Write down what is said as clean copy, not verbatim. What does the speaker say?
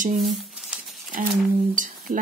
And